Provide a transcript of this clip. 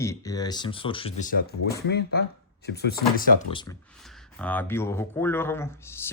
І 768, так? 778 білого кольору.